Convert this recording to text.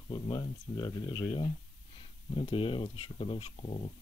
Узнаем себя, где же я? Ну, это я вот еще когда в школу.